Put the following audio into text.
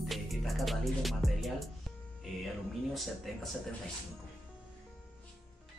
De esta Catalina en material aluminio 7075.